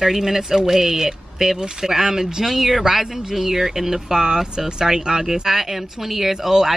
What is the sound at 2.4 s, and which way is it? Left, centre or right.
A woman's voice, centre.